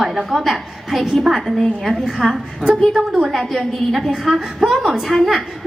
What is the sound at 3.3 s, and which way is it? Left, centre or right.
A woman's voice, centre.